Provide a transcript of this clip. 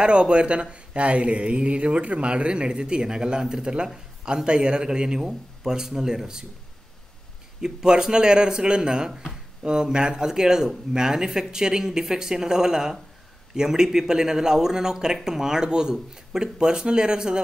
ಯಾರೋ ಒಬ್ಬ ಇರ್ತಾನೆ, ಯಾ ಇಲ್ಲಿ ಇಲ್ಲಿ ಬಿಟ್ರೆ ಮಾಡ್ರಿ ನಡಿತೈತಿ, ಏನಾಗಲ್ಲ ಅಂತಿರ್ತಾರಲ್ಲ, ಅಂಥ ಎರರ್ಗಳಿಗೆ ನೀವು ಪರ್ಸ್ನಲ್ ಎರರ್ಸ್ ಇವು. ಈ ಪರ್ಸ್ನಲ್ ಎರರ್ಸ್ಗಳನ್ನು ಅದಕ್ಕೆ ಹೇಳೋದು ಮ್ಯಾನುಫ್ಯಾಕ್ಚರಿಂಗ್ ಡಿಫೆಕ್ಟ್ಸ್ ಏನದಾವಲ್ಲ, MD people ಏನದಲ್ಲ, ಅವ್ರನ್ನ ನಾವು ಕರೆಕ್ಟ್ ಮಾಡ್ಬೋದು. But personal errors ಅದಾವ.